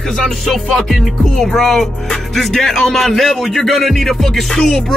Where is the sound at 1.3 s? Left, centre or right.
Centre.